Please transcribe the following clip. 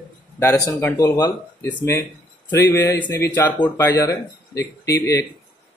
Direction control valve, इसमें 3 वे है, इसमें भी 4 पोर्ट पाए जा रहे हैं, एक टी, एक।